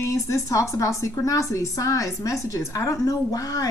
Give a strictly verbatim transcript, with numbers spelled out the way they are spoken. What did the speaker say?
This talks about synchronicity, signs, messages. I don't know why.